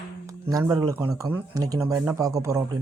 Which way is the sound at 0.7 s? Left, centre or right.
Right.